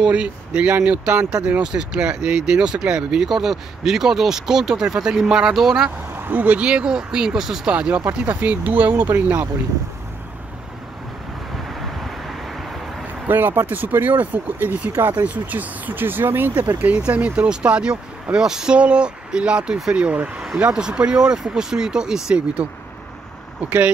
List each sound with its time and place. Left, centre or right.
0.0 s speech: centre
6.1 s a sound: right
6.4 s speech: right
7.7 s speech: right
13.3 s speech: right
16.5 s speech: centre
23.6 s speech: right